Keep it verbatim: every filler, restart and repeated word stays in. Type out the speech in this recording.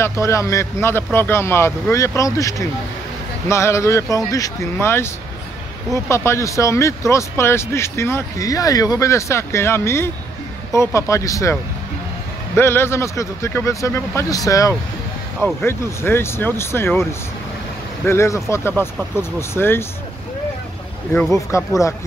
Aleatoriamente, nada programado. Eu ia para um destino. Na realidade, eu ia para um destino, mas o Papai do Céu me trouxe para esse destino aqui. E aí, eu vou obedecer a quem? A mim ou o Papai do Céu? Beleza, meus queridos, eu tenho que obedecer ao meu Papai do Céu, ao Rei dos Reis, Senhor dos Senhores. Beleza? Um forte abraço para todos vocês. Eu vou ficar por aqui.